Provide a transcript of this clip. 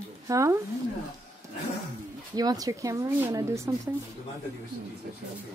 Huh? You want your camera? You wanna do something?